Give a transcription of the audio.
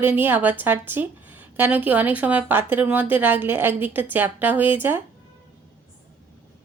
নিয়ে আবার ছাড়ছি, কেন কি অনেক সময় পাত্রের মধ্যে রাখলে একদিকটা চ্যাপটা হয়ে যায়।